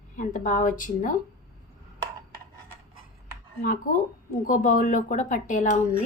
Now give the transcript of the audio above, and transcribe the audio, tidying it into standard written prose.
ఎంత బాగా వచ్చిందో. నాకు ఇంకో బౌల్లో కూడా పట్టేలా ఉంది.